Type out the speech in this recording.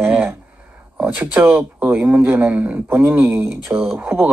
직접 이 문제는 본인이 저 후보가.